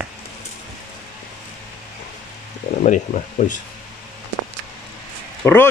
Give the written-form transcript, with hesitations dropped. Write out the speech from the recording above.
أنا مليح ما كويس.